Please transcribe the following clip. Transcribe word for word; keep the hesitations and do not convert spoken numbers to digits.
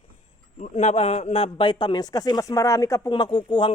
na, ah, na vitamins kasi mas marami ka pong makukuhang.